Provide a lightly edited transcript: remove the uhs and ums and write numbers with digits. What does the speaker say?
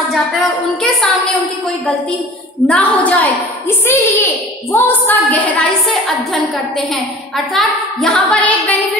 जाता है और उनके सामने उनकी कोई गलती ना हो जाए, इसीलिए वो उसका गहराई से अध्ययन करते हैं। अर्थात यहाँ पर एक बेनिफिट।